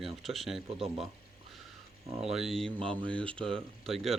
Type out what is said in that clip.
Wcześniej podoba. Ale i mamy jeszcze Tigera.